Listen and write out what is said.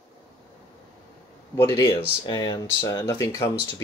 what it is, and nothing comes to